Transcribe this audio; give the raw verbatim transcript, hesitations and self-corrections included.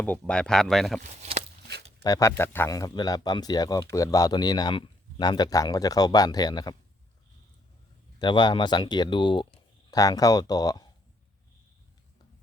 ระบบบายพาสไว้นะครับ บายพาสจากถังครับ เวลาปั๊มเสียก็เปิดวาล์วตัวนี้น้ำน้ำจากถังก็จะเข้าบ้านแทนนะครับ แต่ว่ามาสังเกตดูทางเข้าต่อ